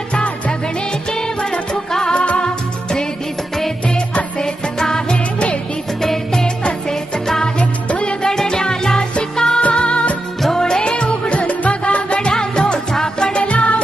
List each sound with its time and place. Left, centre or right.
0.1 s music: left
1.9 s music: centre
2.1 s music: left
3.8 s music: left
4.4 s music: left
7.6 s music: left
8.2 s music: left
9.6 s music: left
10.5 s music: left
12.3 s music: left
13.4 s music: left